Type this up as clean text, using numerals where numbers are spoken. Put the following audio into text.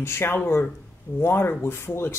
shallower water with full